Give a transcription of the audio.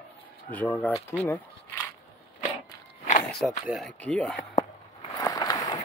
Jogar aqui, né? Essa terra aqui, ó.